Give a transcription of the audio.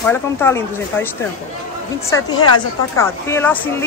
Olha como tá lindo, gente, a estampa. R$ 27 atacado. Tem ele assim.